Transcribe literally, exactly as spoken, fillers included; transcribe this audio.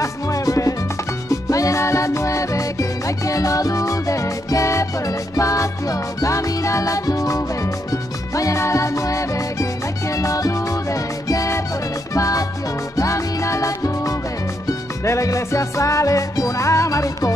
Las nueve. Mañana a las nueve, que no hay quien lo dude, que por el espacio caminan las nubes. Mañana a las nueve, que no hay quien lo dude, que por el espacio caminan las nubes. De la iglesia sale una mariposa.